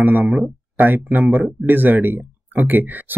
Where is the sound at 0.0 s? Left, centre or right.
Right.